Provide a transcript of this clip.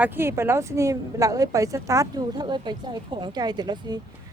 ขี่ไปแล้วสินี่เวลาเอ้ยไปสตาร์ทอยู่ถ้าเอ้ยไปจ่ายของจ่ายแต่แล้วสิ